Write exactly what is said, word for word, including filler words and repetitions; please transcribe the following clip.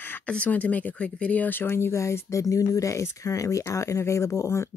I just wanted to make a quick video showing you guys the new new that is currently out and available on.